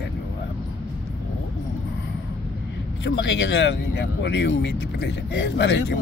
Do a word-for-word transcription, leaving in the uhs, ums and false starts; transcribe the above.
Ano, oo. Sumakay ka na lang niya kung ano yung may diferensya. Eh, parehas yung